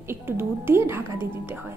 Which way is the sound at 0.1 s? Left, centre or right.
Right.